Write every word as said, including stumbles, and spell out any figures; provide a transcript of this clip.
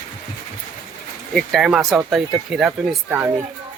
एक टाइम असा होता, इथं फिरातून नुसतं आम्ही.